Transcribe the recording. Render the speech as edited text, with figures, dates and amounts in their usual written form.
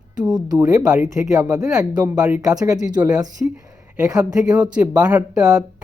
একটু দূরে বাড়ি থেকে, আমাদের একদম বাড়ির কাছাকাছি চলে আসছি। এখান থেকে হচ্ছে বারহাট্টা।